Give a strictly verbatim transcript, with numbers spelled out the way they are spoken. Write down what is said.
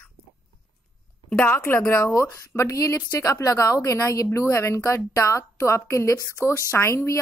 Dark लग रहा हो, बट ये लिपस्टिक आप लगाओगे ना, ये ब्लू हेवन का डार्क, तो आपके लिप्स को शाइन भी।